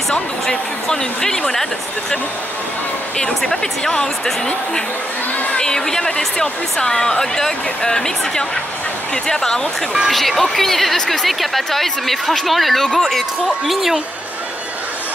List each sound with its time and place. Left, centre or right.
0.1 s a woman's voice: centre
3.2 s a woman's voice: centre
5.6 s a woman's voice: centre
10.0 s a woman's voice: centre
13.7 s speech: centre